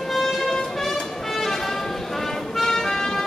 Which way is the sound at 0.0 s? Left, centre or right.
Centre.